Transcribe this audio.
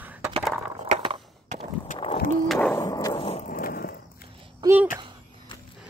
Green.